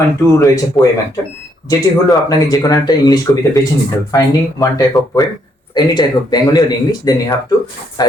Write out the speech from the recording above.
2 রয়েছে পোয়েম একটা, যেটি হলো আপনাকে যে কোনো একটা ইংলিশ কবিতা বেছে নিতে হবে। Finding one type of poem, any type of Bengali or English, then you have to